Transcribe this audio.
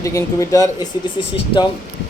Incubator, AC DC system.